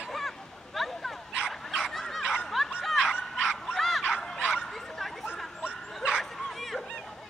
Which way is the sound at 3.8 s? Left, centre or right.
Centre.